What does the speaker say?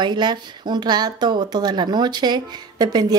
Bailar un rato o toda la noche, dependiendo.